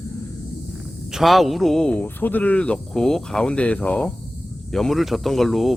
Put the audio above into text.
좌우로 소들을 넣고 가운데에서 여물을 줬던 걸로.